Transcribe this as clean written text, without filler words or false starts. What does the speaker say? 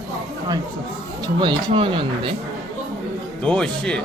아, 있어. 저번에 2,000원이었는데. 너 씨.